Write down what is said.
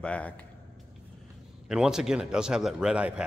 Back. And once again, it does have that red eye